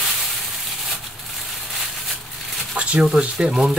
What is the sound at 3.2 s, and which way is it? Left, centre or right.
Speech, right.